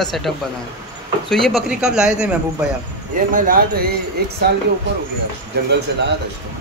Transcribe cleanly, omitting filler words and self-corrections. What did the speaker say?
Setup बना है। सो ये बकरी कब लाए थे महबूब भाई आप? ये मैं लाया था, ये 1 साल के ऊपर हो गया, जंगल से लाया था इसको।